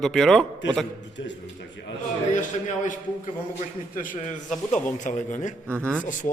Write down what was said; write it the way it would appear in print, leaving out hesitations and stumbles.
Dopiero? Bo tak. Też były takie, ale Ale jeszcze miałeś półkę, bo mogłeś mieć też z zabudową całego, nie? Z osłoną.